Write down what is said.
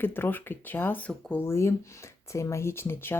Трошки часу, коли цей магічний час.